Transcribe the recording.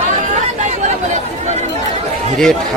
হিরে।